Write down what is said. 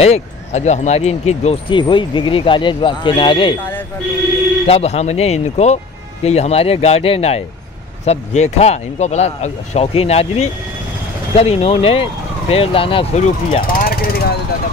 एक और जो हमारी इनकी दोस्ती हुई डिग्री कॉलेज किनारे, तब हमने इनको कि हमारे गार्डन आए, सब देखा इनको, बड़ा शौकीन आदमी, तब इन्होंने पेड़ लाना शुरू किया। पार्क भी दिखा दो दादा।